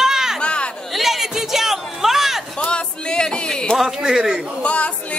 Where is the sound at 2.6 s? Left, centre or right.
Centre.